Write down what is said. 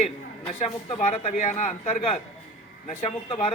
नशामुक्त भारत अभियानाअंतर्गत नशामुक्त भारत.